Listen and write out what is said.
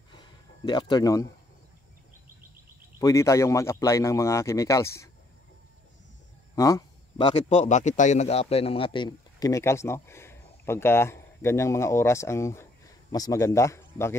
The afternoon, pwede tayong mag-apply ng mga chemicals. No? Bakit po? Bakit tayo nag-a-apply ng mga chemicals, no? Pagka ganyang mga oras ang mas maganda. Bakit?